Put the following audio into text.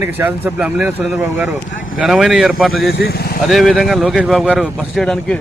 శాసనసభ్యులు అమిలినేని సురేంద్రబాబు గారు ఘనమైన ఏర్పాట్లు చేసి, అదేవిధంగా లోకేష్ బాబు గారు బస చేయడానికి.